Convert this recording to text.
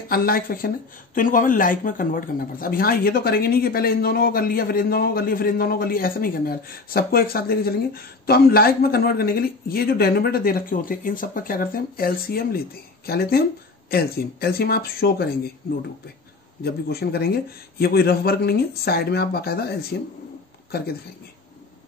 Unlike fraction है तो इनको हमें लाइक में कन्वर्ट करना पड़ता है। अब यहाँ ये तो करेंगे नहीं कि पहले इन दोनों को कर लिया, फिर इन दोनों को कर लिया, फिर इन दोनों को कर लिया, ऐसा नहीं करने वाले, सबको एक साथ लेके चलेंगे। तो हम लाइक में कन्वर्ट करने के लिए ये जो डेनोमिनेटर दे रखे होते हैं इन सबका क्या करते हैं, हम एलसीएम लेते हैं। क्या लेते हैं हम? एलसीएम। एलसीएम आप शो करेंगे नोटबुक पे जब भी क्वेश्चन करेंगे, ये कोई रफ वर्क नहीं है, साइड में आप बाकायदा एलसीएम करके दिखाएंगे।